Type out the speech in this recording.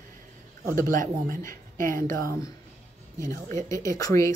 of the black woman. And, you know, it creates